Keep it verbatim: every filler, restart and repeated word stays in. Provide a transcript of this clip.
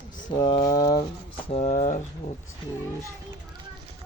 চার চার পঁচিশ।